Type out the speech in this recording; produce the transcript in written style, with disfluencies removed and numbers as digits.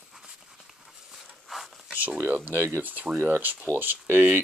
So we have negative 3x plus 8.